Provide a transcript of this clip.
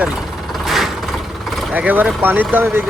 একেবারে পানির দামে বিক্রি।